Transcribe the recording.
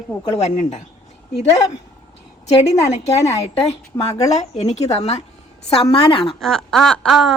പൂക്കൾ വന്നുണ്ട്. ഇത് ചെടി നനയ്ക്കാനായിട്ട് മകള് എനിക്ക് തന്ന സമ്മാനാണ്.